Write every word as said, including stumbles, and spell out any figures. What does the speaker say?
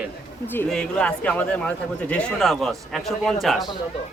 জি। কিন্তু এগুলো আজকে আমাদের মাঝে থাকবে হচ্ছে দেড়শো টাকা গজ, একশো পঞ্চাশ।